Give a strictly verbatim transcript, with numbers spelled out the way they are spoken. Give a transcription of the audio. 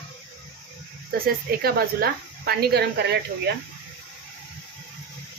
तसेच एका बाजूला पाणी गरम करायला ठेवूया.